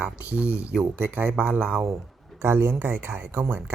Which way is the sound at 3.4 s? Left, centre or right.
Right.